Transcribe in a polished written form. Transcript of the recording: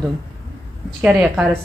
Ichkariga qarasa.